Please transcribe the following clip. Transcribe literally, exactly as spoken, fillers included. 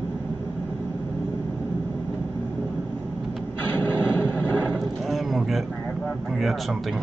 And we'll get we'll get something.